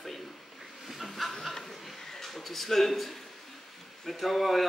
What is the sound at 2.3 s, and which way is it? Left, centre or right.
Speech, centre.